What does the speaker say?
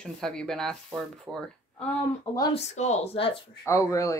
Have you been asked for before? A lot of skulls, that's for sure. Oh, really?